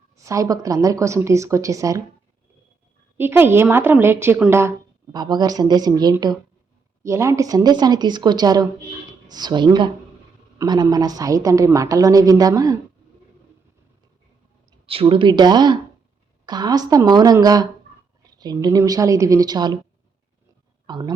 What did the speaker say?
సాయి భక్తులందరి కోసం తీసుకొచ్చేశారు. ఇక ఏమాత్రం లేట్ చేయకుండా బాబాగారి సందేశం ఏంటో, ఎలాంటి సందేశాన్ని తీసుకొచ్చారో స్వయంగా మనం మన సాయి తండ్రి మాటల్లోనే విందామా? చూడు బిడ్డా, కాస్త మౌనంగా 2 నిమిషాలు ఇది విను చాలు. అవునా?